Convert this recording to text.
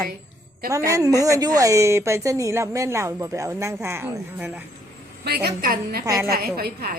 มาแม่นมืออยู่ไอ้ไปรษณีย์รับแม่นเราบ่ไปเอานั่งท่าเอานั่นน่ะ ไปกับกันนะไปขายให้เขาอีผา